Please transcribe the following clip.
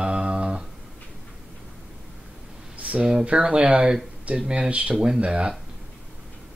So apparently I did manage to win that.